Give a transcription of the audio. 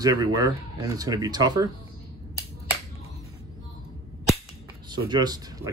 Everywhere, and it's going to be tougher. So just like